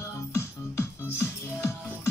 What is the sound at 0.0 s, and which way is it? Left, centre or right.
Music, left.